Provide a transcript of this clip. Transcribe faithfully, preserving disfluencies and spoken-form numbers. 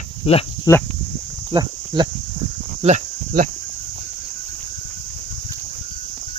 ल ल ल ल ल ल।